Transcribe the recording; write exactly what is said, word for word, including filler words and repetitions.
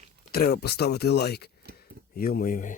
Треба поставити лайк. Йо-моє.